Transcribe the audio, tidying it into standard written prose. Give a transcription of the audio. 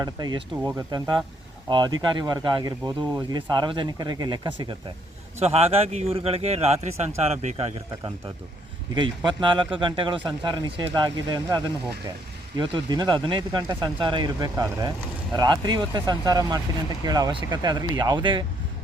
ಎಷ್ಟು ಹೋಗುತ್ತೆ ಅಂತ ಅಧಿಕಾರಿ ವರ್ಗ ಆಗಿರ್ಬೋದು, ಇಲ್ಲಿ ಸಾರ್ವಜನಿಕರಿಗೆ ಲೆಕ್ಕ ಸಿಗುತ್ತೆ. ಸೊ ಹಾಗಾಗಿ ಇವ್ರುಗಳಿಗೆ ರಾತ್ರಿ ಸಂಚಾರ ಬೇಕಾಗಿರ್ತಕ್ಕಂಥದ್ದು. ಈಗ 24 ಗಂಟೆಗಳು ಸಂಚಾರ ನಿಷೇಧ ಆಗಿದೆ ಅಂದರೆ ಅದನ್ನು ಓಕೆ. ಇವತ್ತು ದಿನದ 15 ಗಂಟೆ ಸಂಚಾರ ಇರಬೇಕಾದ್ರೆ ರಾತ್ರಿ ಹೊತ್ತೇ ಸಂಚಾರ ಮಾಡ್ತೀನಿ ಅಂತ ಕೇಳೋ ಅವಶ್ಯಕತೆ ಅದರಲ್ಲಿ ಯಾವುದೇ.